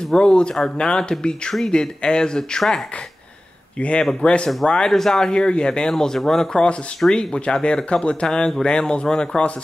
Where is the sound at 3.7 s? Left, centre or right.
Left.